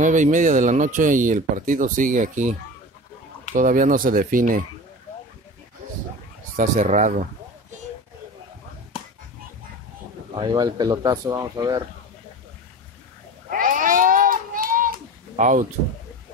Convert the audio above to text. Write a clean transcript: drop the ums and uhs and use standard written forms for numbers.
9:30 de la noche y el partido sigue aquí. Todavía no se define. Está cerrado. Ahí va el pelotazo, vamos a ver. Out.